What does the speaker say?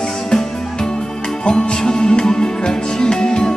봉천역까지.